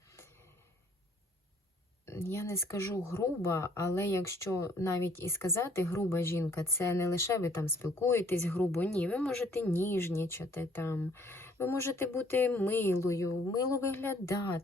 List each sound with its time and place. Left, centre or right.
2.0 s a woman's voice: left
9.2 s a woman's voice: centre
9.6 s a woman's voice: left
13.0 s speech: left